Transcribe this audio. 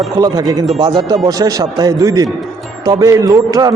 খোলা থাকে, কিন্তু বাজারটা বসে সপ্তাহে 2 দিন। তবে এই লোটরা।